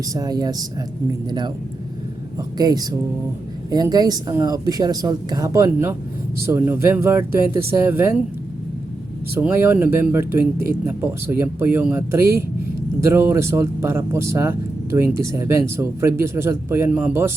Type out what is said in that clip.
Visayas at Mindanao. Okay, so ayan guys, ang official result kahapon, no? So November 27. So ngayon November 28 na po. So yan po yung 3 draw result para po sa 27. So previous result po yan, mga boss.